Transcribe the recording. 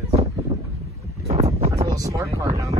That's a little smart car down there.